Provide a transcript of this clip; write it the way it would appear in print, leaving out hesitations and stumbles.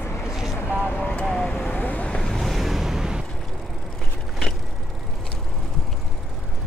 It's just about over.